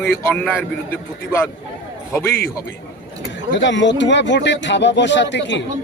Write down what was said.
এই অন্যায়ের বিরুদ্ধে প্রতিবাদ হবেই হবে। দাদা, মতুয়া ভোটে থাবা বসাতে কি?